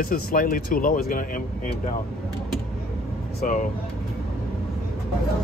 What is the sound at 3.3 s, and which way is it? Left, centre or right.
Speech, left.